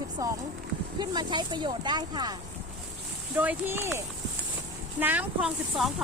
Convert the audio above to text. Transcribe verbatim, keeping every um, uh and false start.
สิบสอง ขึ้นมาใช้ประโยชน์ได้ค่ะ โดยที่ น้ำคลอง สิบสอง